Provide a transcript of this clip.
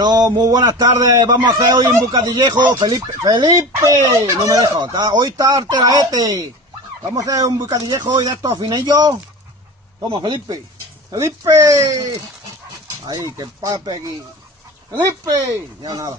Muy buenas tardes, vamos a hacer hoy un bocadillejo. Felipe, Felipe, no me dejo, hoy está alteradete. Vamos a hacer un bocadillejo hoy de estos finillos. Toma, Felipe, Felipe. Ahí, que pape aquí. Felipe, ya nada.